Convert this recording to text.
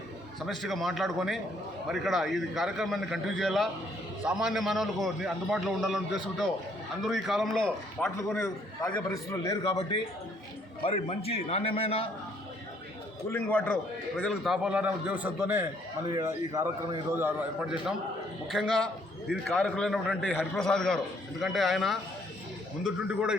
సమిష్టిగా మాట్లాడుకొని మరి ఇక్కడ ఈ కార్యక్రమాన్ని కంటిన్యూ చేయాలా, సామాన్య మానవులకు అందుబాటులో ఉండాలనే ఉద్దేశంతో అందరూ ఈ కాలంలో బాటిల్ కొని తాగే పరిస్థితులు లేరు కాబట్టి మరి మంచి నాణ్యమైన కూలింగ్ వాటర్ ప్రజలకు తాపాలనే ఉద్దేశంతోనే మన ఈ కార్యక్రమం ఈరోజు ఏర్పాటు చేసినాం. ముఖ్యంగా దీని కారకులైనటువంటి హరిప్రసాద్ గారు, ఎందుకంటే ఆయన ముందు నుండి కూడా.